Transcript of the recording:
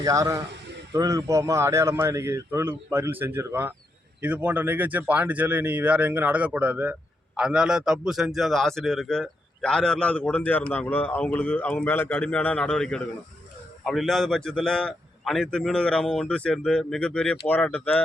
யாரும் தொழிலுக்கு போகாமல் அடையாளமாக இன்றைக்கி தொழிலுக்கு மறியல் செஞ்சுருக்கோம். இது போன்ற நிகழ்ச்சி பாண்டிச்சேரியில் இனி வேறு எங்கேயும் நடக்கக்கூடாது. அதனால் தப்பு செஞ்ச அந்த ஆசிரியருக்கு யார் யாரெல்லாம் அதுக்கு உடந்தையாக இருந்தாங்களோ அவங்களுக்கு அவங்க மேலே கடுமையான நடவடிக்கை எடுக்கணும். அப்படி இல்லாத பட்சத்தில் அனைத்து மீனவ கிராமம் ஒன்று சேர்ந்து மிகப்பெரிய போராட்டத்தை.